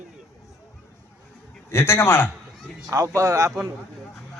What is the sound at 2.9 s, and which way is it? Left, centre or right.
Speech, right.